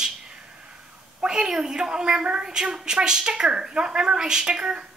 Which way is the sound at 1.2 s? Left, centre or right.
Centre.